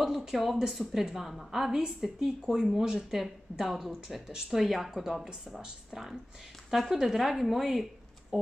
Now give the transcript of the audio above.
Odluke ovde su pred vama, a vi ste ti koji možete da odlučujete, što je jako dobro sa vaše strane. Tako da, dragi moji,